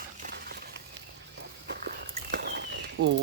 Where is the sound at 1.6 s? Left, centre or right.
Right.